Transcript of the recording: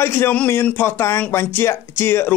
ហើយខ្ញុំមានភស្តុតាងបញ្ជាក់ជា។